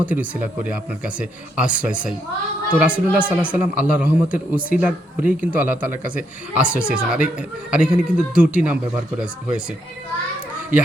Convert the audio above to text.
উসিলা করে আপনার কাছে আশ্রয় চাই। তো রাসূলুল্লাহ সাল্লাল্লাহু আলাইহি সাল্লাম আল্লাহ রহমতের উসিলা করেই কিন্তু আল্লাহ তাআলার কাছে আশ্রয় চেয়েছেন। আর এখানে কিন্তু দুটি নাম ব্যবহার করা হয়েছে। ইয়া।